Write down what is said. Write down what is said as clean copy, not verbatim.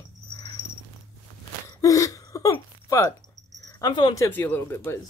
Oh, fuck. I'm feeling tipsy a little bit, but it's